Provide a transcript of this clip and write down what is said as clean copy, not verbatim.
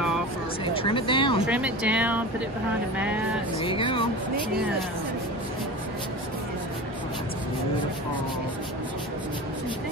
Off. Say trim it down. Trim it down, put it behind a mat. There you go. Yeah. That's beautiful.